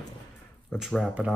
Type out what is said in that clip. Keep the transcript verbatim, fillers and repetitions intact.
Let's wrap it up.